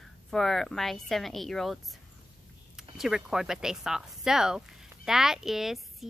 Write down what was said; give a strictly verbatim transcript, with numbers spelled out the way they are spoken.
for my seven, eight year olds to record what they saw. So that is